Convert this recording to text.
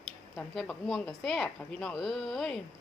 ตำใส่บักม่วงก็แซ่บค่ะพี่น้องเอ้ย